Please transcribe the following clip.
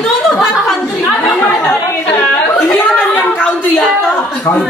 No, not country. Hindi naman yan country yata.